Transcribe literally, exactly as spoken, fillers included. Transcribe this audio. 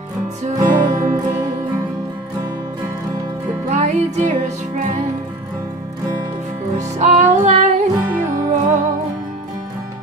To me. Goodbye, dearest friend. Of course I'll let you roam.